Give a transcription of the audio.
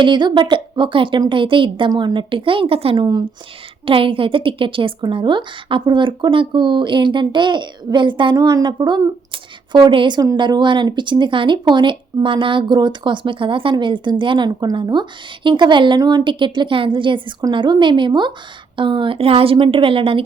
తెలీదు. బట్ ఒక అటెంప్ట్ అయితే ఇద్దాము అన్నట్టుగా ఇంకా తను ట్రైన్కి అయితే టికెట్ చేసుకున్నారు. అప్పటి వరకు నాకు ఏంటంటే వెళ్తాను అన్నప్పుడు 4 డేస్ ఉండరు అని అనిపించింది. కానీ పోనే మన గ్రోత్ కోసమే కదా తను వెళ్తుంది అని అనుకున్నాను. ఇంకా వెళ్ళను అని టికెట్లు క్యాన్సిల్ చేసేసుకున్నారు. మేమేమో రాజమండ్రి వెళ్ళడానికి.